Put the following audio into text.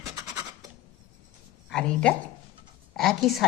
আর এইটা একই।